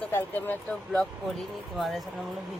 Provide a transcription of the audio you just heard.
তো কালকে আমি একটা ব্লগ করিনি, তোমাদের সামনে কোনো।